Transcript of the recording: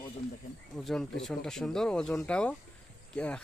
ওজন দেখেন। ওজন পিছনটা সুন্দর, ওজনটাও।